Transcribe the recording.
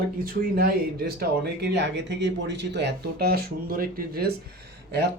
কিছুই নাই, এই ড্রেসটা অনেকেরই আগে থেকেই পরিচিত। এতটা সুন্দর একটি ড্রেস, এত।